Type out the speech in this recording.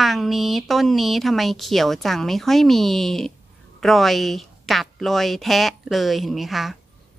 ฝั่งนี้ต้นนี้ทำไมเขียวจังไม่ค่อยมี รอยกัดรอยแทะเลยเห็นไหมคะ